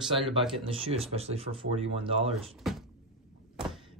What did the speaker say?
Excited about getting the shoe, especially for $41.